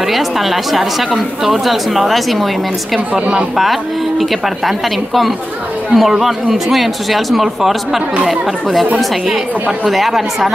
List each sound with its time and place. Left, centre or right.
0.0 s speech: centre
4.2 s speech: centre
8.9 s a woman's voice: centre
9.8 s speech: centre